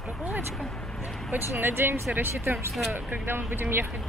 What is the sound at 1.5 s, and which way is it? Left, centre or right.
Speech, right.